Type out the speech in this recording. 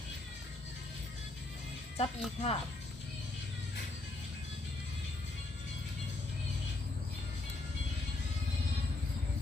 จับอีกค่ะ